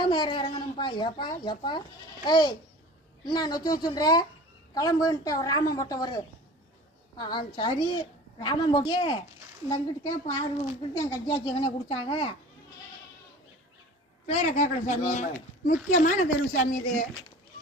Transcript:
வேற இறங்கணும்ப்பா. ஏப்பா ஏப்பா, ஏய் என்ன நொச்சு வச்சுன்ற கிளம்புன்ட்டு ஒரு ராமம் போட்டவர். சரி ராமம் போட்டே இந்த அங்கிட்டு கேட்போம், யாரு உங்ககிட்ட என் கஜாச்சி எங்கே கொடுத்தாங்க? பேரை கேட்கல சாமி. முக்கியமான தெரு சாமி இது.